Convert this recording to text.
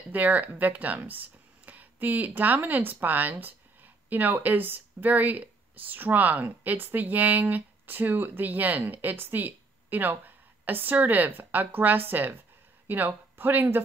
Their victims. The dominance bond, you know, is very strong. It's the yang to the yin. It's the, you know, assertive, aggressive, you know, putting the